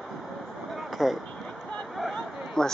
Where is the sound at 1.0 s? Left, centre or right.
Centre.